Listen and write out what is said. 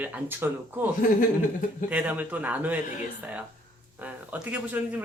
앉혀놓고 대담을 또 나눠야 되겠어요. 어떻게 보셨는지.